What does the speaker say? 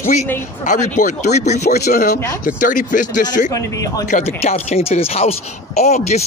Week, I report 3 reports on him, the 35th District, because the cops came to this house August.